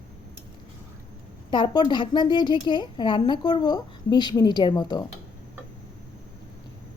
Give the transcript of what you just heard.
তারপর ঢাকনা দিয়ে ঢেকে রান্না করব 20 মিনিটের মতো।